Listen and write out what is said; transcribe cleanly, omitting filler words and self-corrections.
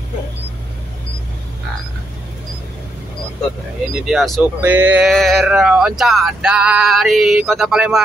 Nah, ini dia supir Onca dari Kota Palembang.